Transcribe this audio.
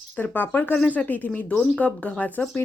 तर पापड करण्यासाठी इथे मी 2 कप गव्हाचं पीठ.